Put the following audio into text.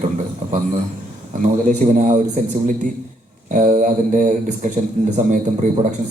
ഉണ്ട്. അപ്പം അന്ന് മുതലേ ശിവൻ ആ ഒരു സെൻസിബിലിറ്റി അതിന്റെ ഡിസ്കഷന്റെ സമയത്തും പ്രീ പ്രൊഡക്ഷൻ.